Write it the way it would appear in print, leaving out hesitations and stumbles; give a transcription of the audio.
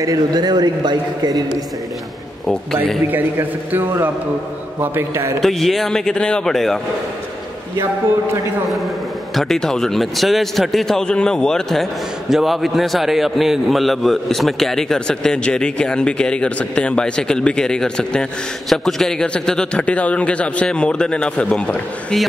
Career उधर है और एक बाइक कैरियर इस साइड है। बाइक भी कैरी कर सकते हो और आप वहाँ पे एक टायर। तो ये हमें कितने का पड़ेगा? ये आपको 30,000 में पड़ेगा। 30,000 में। सो गाइस 30,000 में वर्थ है, जब आप इतने सारे अपने मतलब इसमें कैरी कर सकते हैं, जेरी can भी कैरी कर सकते हैं, बाइसाइकिल भी कैरी कर सकते हैं, सब कुछ कैरी कर सकते हैं, तो 30,000 के हिसाब से more than enough है बम्पर।